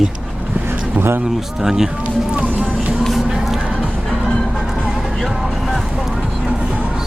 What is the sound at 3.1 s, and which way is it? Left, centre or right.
Music, centre.